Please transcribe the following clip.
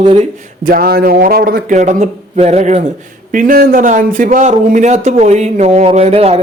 മുതൽ നോറ അവിടെ നിന്ന് കിടന്ന് വിരകിടന്ന്. പിന്നെ എന്താണ് അൻസിബ റൂമിനകത്ത് പോയി നോറേന്റെ കാര്യം.